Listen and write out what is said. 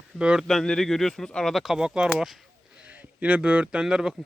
Böğürtlenleri görüyorsunuz. Arada kabaklar var. Yine böğürtlenler bakın.